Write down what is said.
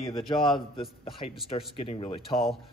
The jaw, the height just starts getting really tall.